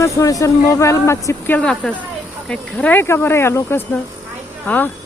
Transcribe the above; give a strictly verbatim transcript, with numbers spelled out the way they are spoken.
थोडस मोबाईल मा चिपकेल राहतस. काही खरं आहे का बरं या लोकसनं? हा.